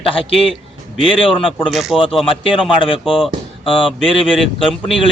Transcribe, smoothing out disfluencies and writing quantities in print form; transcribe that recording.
ಹಾಕಿ ಬೇರೆಯವ್ರನ್ನ ಕೊಡಬೇಕು ಅಥವಾ ಮತ್ತೇನೋ ಮಾಡಬೇಕು, ಬೇರೆ ಬೇರೆ ಕಂಪ್ನಿಗಳಿಗೆ.